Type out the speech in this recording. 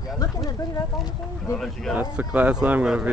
That's the class I'm going to be.